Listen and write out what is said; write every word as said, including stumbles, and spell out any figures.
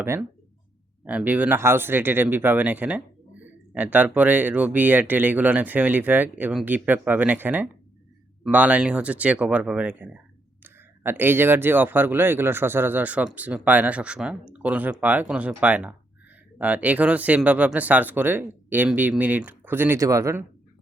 পাবেন, বিভিন্ন হাউস রেটের এমবি পাবেন এখানে। তারপরে রবি, এয়ারটেল এগুলো ফ্যামিলি প্যাক এবং গিফট প্যাক পাবেন এখানে। বাংলালিংক হচ্ছে চেক অফার পাবেন এখানে। আর এই জায়গার যে অফারগুলো, এগুলো সচরাচর সব সময় পায় না, সবসময় কোনো সময় পায়, কোনো সময় পায় না। আর এখানেও সেমভাবে আপনি সার্চ করে এমবি মিনিট খুঁজে নিতে পারবেন।